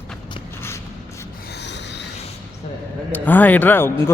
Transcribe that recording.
ఇట్రా ఇంకో.